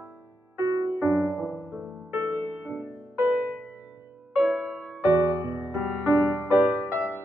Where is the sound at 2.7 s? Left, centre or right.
Right.